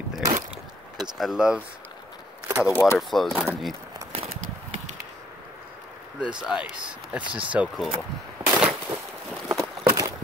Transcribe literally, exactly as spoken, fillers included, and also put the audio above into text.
There, because I love how the water flows underneath this ice. It's just so cool.